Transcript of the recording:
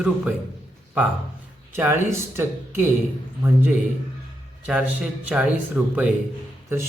रुपये. पहा, 40% म्हणजे 440 रुपये. तर.